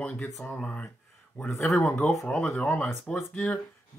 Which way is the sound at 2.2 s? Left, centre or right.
Centre.